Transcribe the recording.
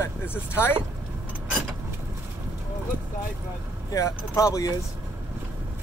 Is this tight? Well, it looks tight, but... Yeah, it probably is.